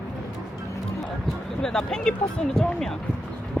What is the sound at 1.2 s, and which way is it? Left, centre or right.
Speech, centre.